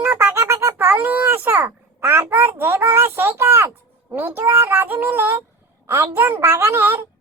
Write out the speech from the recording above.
পাকা পাকা ফল নিয়ে আসো। তারপর যে বলা সেই কাজ। মিটু আর রাজু মিলে একজন বাগানের।